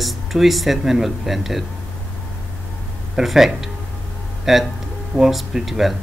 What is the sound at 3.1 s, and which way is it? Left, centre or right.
Speech, centre.